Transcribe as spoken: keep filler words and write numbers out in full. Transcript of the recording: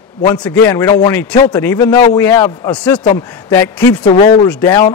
Once again, we don't want any tilting. Even though we have a system that keeps the rollers down.